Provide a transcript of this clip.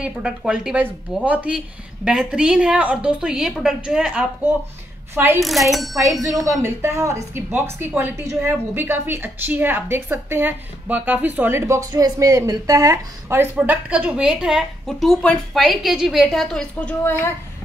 ये product quality wise बहुत ही बेहतरीन है। और दोस्तों ये प्रोडक्ट जो है आपको 5950 का मिलता है और इसकी बॉक्स की क्वालिटी जो है वो भी काफ़ी अच्छी है। आप देख सकते हैं काफ़ी सॉलिड बॉक्स जो है इसमें मिलता है। और इस प्रोडक्ट का जो वेट है वो 2.5 kg wait है। तो इसको जो है